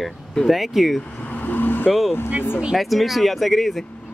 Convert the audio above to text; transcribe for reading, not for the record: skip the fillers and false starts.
Thank you. Cool. Nice to meet you. Nice to meet you. You all take it easy.